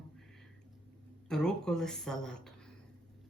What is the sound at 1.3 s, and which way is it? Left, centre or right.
Speech, centre.